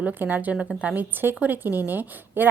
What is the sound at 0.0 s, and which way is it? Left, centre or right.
A woman's voice, right.